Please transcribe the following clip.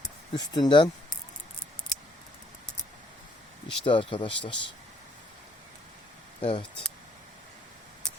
Üstünden işte arkadaşlar. Evet.